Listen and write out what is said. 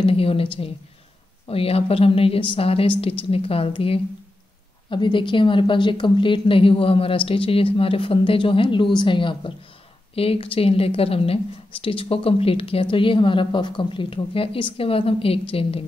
नहीं होने चाहिए। और यहाँ पर हमने ये सारे स्टिच निकाल दिए। अभी देखिए हमारे पास ये कंप्लीट नहीं हुआ हमारा स्टिच, ये हमारे फंदे जो हैं लूज़ हैं। यहाँ पर एक चेन लेकर हमने स्टिच को कंप्लीट किया तो ये हमारा पफ कंप्लीट हो गया। इसके बाद हम एक चेन लेंगे।